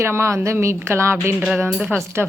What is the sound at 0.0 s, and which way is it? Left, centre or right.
A woman's voice, right.